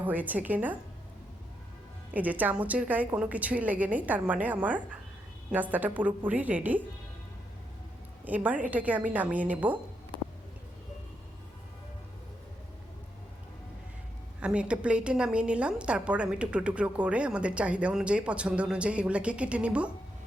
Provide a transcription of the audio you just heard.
হয়েছে কিনা। এই যে চামচের গায়ে কোনো কিছুই লেগে নেই, তার মানে আমার নাস্তাটা পুরোপুরি রেডি। এবার এটাকে আমি নামিয়ে নেব। আমি একটা প্লেটে নামিয়ে নিলাম। তারপর আমি টুকরো টুকরো করে আমাদের চাহিদা অনুযায়ী, পছন্দ অনুযায়ী এগুলোকে কেটে নিব।